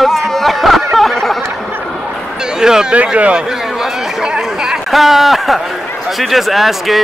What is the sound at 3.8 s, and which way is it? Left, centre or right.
Chatter, centre.